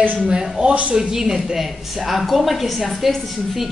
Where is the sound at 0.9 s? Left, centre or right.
Centre.